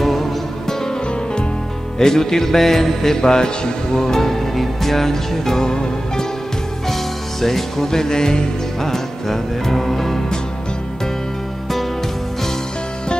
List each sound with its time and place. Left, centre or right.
0.0 s music: centre
2.0 s a man's voice: centre
5.7 s music: left
7.4 s a man's voice: centre
8.8 s music: centre